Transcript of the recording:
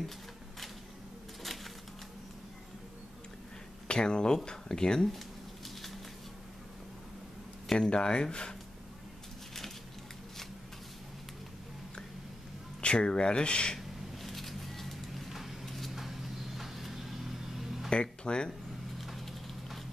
Cantaloupe again. Endive. Cherry radish. Eggplant.